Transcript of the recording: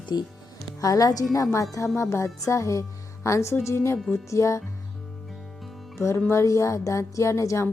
હાલાજીના માથામાં બાદશાહે આંસુજીને ભૂતિયા, ભરમરિયા, દાંતિયાને.